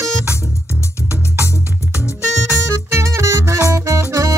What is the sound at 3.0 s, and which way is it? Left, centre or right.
Music, right.